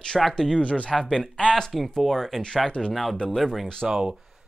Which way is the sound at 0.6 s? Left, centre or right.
Left.